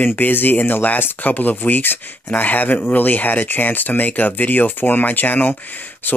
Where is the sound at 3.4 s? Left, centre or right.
Left.